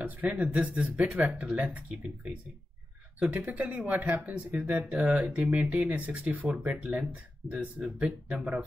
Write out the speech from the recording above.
Constraint, and this bit vector length keep increasing. So typically what happens is that they maintain a 64-bit length. This bit number of